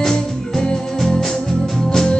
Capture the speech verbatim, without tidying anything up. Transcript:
Yeah.